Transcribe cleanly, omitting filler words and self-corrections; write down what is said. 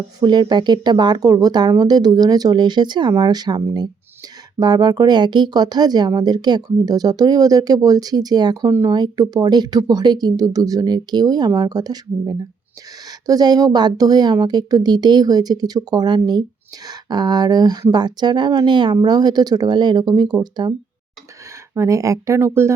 ফুলের প্যাকেটটা বার করব, তার মধ্যে দুজনে চলে এসেছে আমার সামনে। বারবার করে একই কথা যে আমাদেরকে এখনই দাও। যতই ওদেরকে বলছি যে এখন নয়, একটু পরে একটু পরে, কিন্তু দুজনের কেউই আমার কথা শুনবে না। তো যাই হোক, বাধ্য হয়ে আমাকে একটু দিতেই হয়েছে, কিছু করার নেই। আর বাচ্চারা মানে আমরাও হয়তো ছোটোবেলায় এরকমই করতাম, মানে একটা নকুলদানা।